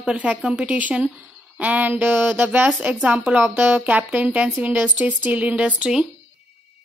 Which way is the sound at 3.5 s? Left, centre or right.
Right.